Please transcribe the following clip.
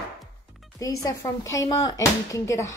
These are from Kmart and you can get a